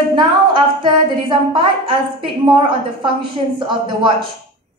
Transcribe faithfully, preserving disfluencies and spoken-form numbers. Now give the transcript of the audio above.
Now, after the design part, I'll speak more on the functions of the watch.